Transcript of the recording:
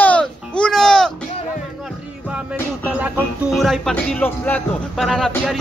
1. La mano arriba, me gusta la cultura y partir los platos para rapear.